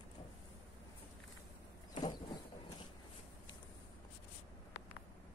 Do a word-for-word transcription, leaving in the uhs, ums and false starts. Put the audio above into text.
(no speech)